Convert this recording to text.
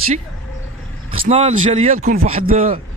خصنا الجالية تكون في واحد.